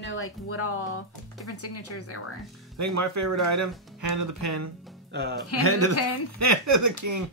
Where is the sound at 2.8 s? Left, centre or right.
Right.